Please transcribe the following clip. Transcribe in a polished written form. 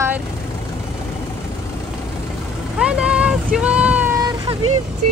هلا سوار حبيبتي.